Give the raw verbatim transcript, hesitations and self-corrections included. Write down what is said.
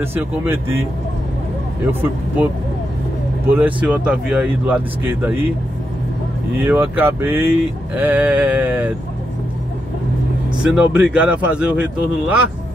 Esse eu cometi. Eu fui por, por esse outra via aí do lado esquerdo aí. E eu acabei é, sendo obrigado a fazer o retorno lá.